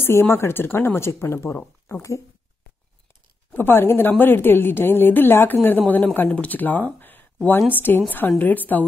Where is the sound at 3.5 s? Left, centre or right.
Left.